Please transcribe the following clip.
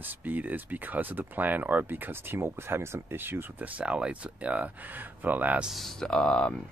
Speed is because of the plan or because T-Mobile was having some issues with the satellites for the last